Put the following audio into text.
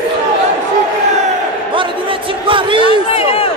Bora direito circular, isso!